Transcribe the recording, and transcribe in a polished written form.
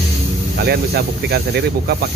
Kalian bisa buktikan sendiri, buka pakai.